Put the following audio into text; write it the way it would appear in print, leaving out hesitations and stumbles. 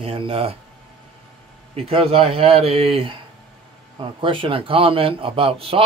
And because I had a question and comment about saw